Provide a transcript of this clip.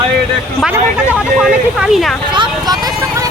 বাজার কলকাতায় অত কমে তুই পাবি না। সব যথেষ্ট।